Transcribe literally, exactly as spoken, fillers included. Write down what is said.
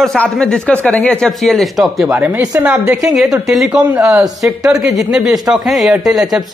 और साथ में डिस्कस करेंगे H F C L stock के बारे में। इस समय आप देखेंगे तो टेलीकॉम सेक्टर के जितने भी स्टॉक हैं, एयरटेल, H F.